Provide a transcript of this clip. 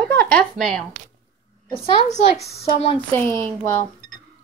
What about Fmail? It sounds like someone saying, well,